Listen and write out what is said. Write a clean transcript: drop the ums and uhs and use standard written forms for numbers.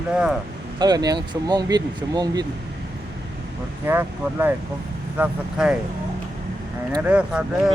เด้อ เขาเอิ้นหยัง ชั่วโมงบิน ชั่วโมงบิน กดแชร์ กดไลค์ กดซับสไครบ์ให้แหน่เด้อครับเด้